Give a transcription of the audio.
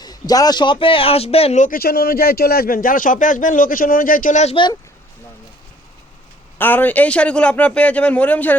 যারা শপে আসবেন লোকেশন অনুযায়ী চলে আসবেন, যারা শপে আসবেন লোকেশন অনুযায়ী চলে আসবেন। আর এই শাড়িগুলো আপনারা পেয়ে যাবেন মরিয়ম শাড়ি।